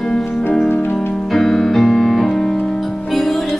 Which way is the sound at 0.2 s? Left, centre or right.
Left.